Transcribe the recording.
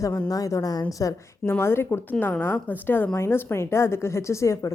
7 தான் இதோட ஆன்சர். இந்த மாதிரி கொடுத்துருந்தாங்கன்னா ஃபஸ்ட்டு அதை மைனஸ் பண்ணிவிட்டு அதுக்கு ஹெச்சிஎஃப்.